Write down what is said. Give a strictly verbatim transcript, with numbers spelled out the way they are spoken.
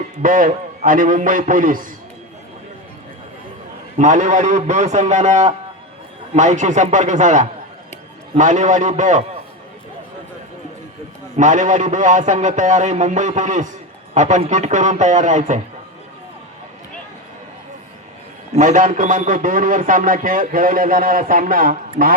ब आणि मुंबई पोलीस. मालेवाडी ब संघाना माईकशी संपर्क साधा. मालेवाडी ब, मालेवाडी ब हा संघ तयार आहे. मुंबई पोलीस, आपण किट करून तयार राहायचंय. मैदान क्रमांक दोन वर सामना खेळ खेळवल्या जाणारा सामना महा.